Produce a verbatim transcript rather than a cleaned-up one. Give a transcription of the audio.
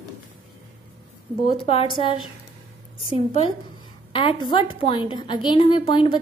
Both parts are simple. At what point, again हमें point.